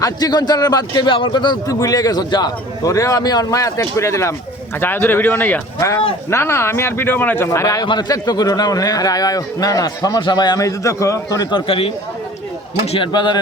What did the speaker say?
আর চিকন চালের ভাত খেবি, আমার কথা তুই ভুলে গেছ, যা তোরেও আমি মায়া ত্যাগ করে দিলাম। আচ্ছা আয়, দূরে ভিডিও বানাইয়া। হ্যাঁ, না না, আমি আর ভিডিও বানাইতাম না। আরে আয়ো। মানে ত্যাগ তো করো না মনে। আরে আয়ো আয়ো। না না, সমস্যা ভাই, আমি এই যে দেখো তরি তরকারি মুন্সিয়ার বাজারে।